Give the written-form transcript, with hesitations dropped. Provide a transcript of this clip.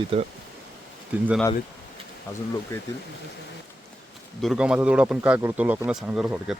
इथं तीन जण आलेत, अजून लोक येतील. दुर्गा माता दौड आपण काय करतो, लोकांना सांग जरा थोडक्यात.